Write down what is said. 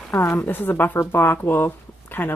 This is a buffer block. We'll kind of